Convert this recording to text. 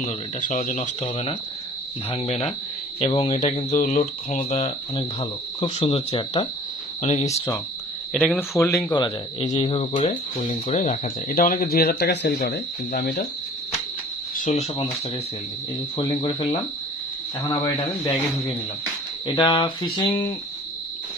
এটা সহজে নষ্ট হবে না, ভাঙবে না, এবং এটা কিন্তু লোড ক্ষমতা অনেক ভালো। খুব সুন্দর চেয়ারটা, অনেক স্ট্রং। এটা কিন্তু ফোল্ডিং করা যায়, এই যে এইভাবে করে ফোল্ডিং করে রাখা যায়। এটা অনেকে 2000 টাকা সেল করে, কিন্তু আমি এটা 1650 টাকায় সেল দিই। এই যে ফোল্ডিং করে ফেললাম, এখন আবার এটা আমি ব্যাগে ঢুকিয়ে নিলাম। এটা ফিশিং।